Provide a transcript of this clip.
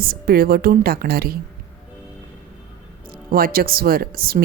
पिळवटून टाकणारी. वाचक स्वर.